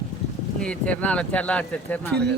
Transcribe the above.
ఈ తిరణాల తెల్లారితే తిరణాలు.